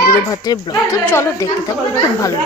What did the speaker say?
বুড়ো ভাতের ব্লগ। তো চলো দেখতে থাকো, খুব ভালো।